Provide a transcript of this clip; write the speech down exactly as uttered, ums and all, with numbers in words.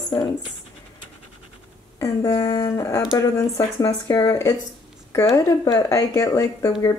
Essence. And then uh, Better Than Sex mascara. It's good, but I get like the weird